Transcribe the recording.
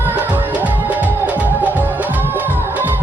(no speech)